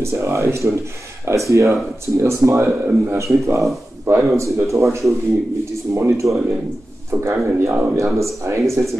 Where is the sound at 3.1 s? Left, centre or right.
Right.